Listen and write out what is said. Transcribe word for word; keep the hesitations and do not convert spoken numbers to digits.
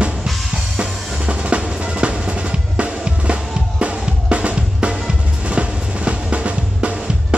(no speech)